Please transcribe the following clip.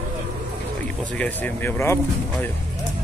Aqui pra vocês que é meio brabo. Aí, ó.